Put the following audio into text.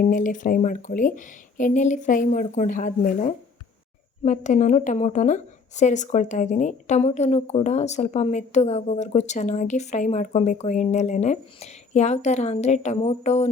ಎಣ್ಣೆಯಲ್ಲೇ fry ಮಾಡ್ಕೊಳ್ಳಿ. ಎಣ್ಣೆಯಲ್ಲಿ fry ಮಾಡ್ಕೊಂಡು ಆದಮೇಲೆ ಮತ್ತು ನಾನು ಟೊಮೊಟೊನ ಸೇರಿಸ್ಕೊಳ್ತಾ ಇದ್ದೀನಿ. ಟೊಮೊಟೊನೂ ಕೂಡ ಸ್ವಲ್ಪ ಮೆತ್ತಗಾಗೋವರೆಗೂ ಚೆನ್ನಾಗಿ ಫ್ರೈ ಮಾಡ್ಕೊಬೇಕು ಎಣ್ಣೆಲೇ. ಯಾವ ಥರ ಅಂದರೆ ಟೊಮೊಟೊ.